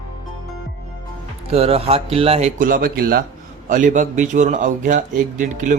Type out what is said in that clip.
तर हा किल्ला आहे कुलाबा किल्ला. अलिबाग बीचवरून अवघ्या 1-1.5 किलोमीटर.